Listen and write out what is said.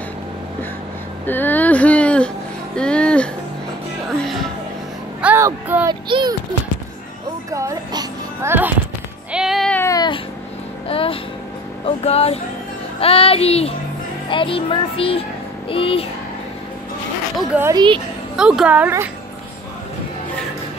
Oh God. Oh God. Oh God. Eddie Murphy. Oh God. Oh God.